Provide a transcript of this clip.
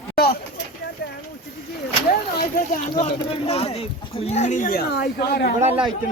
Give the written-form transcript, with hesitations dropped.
ഇവിടെ.